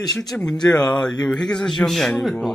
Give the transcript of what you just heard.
실제 문제야. 이게 회계사 시험이 아니고.